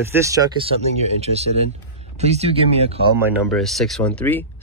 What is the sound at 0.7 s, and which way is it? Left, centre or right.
Speech, right.